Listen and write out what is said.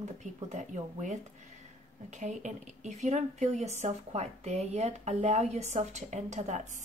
the people that you're with. Okay, and if you don't feel yourself quite there yet, allow yourself to enter that